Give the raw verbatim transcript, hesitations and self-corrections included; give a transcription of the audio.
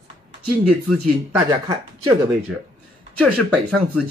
进的资金，大家看这个位置，这是北上资金。